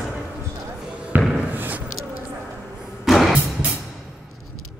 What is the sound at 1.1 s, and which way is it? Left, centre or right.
Slam, right.